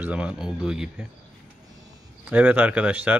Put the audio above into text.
Zaman olduğu gibi. Evet arkadaşlar.